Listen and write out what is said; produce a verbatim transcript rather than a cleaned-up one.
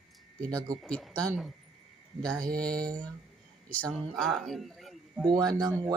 Pinagupitan dahil isang ah, buwan ng.